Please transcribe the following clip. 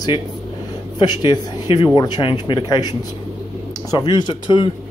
Set, fish death, heavy water change, medications. So I've used it two.